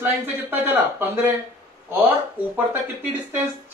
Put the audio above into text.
Line से कितना चला 15, और ऊपर तक कितनी डिस्टेंस?